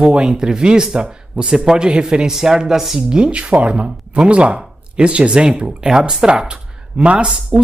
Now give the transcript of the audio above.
Vou à entrevista, você pode referenciar da seguinte forma. Vamos lá. Este exemplo é abstrato, mas